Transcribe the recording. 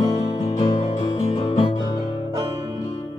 (no speech)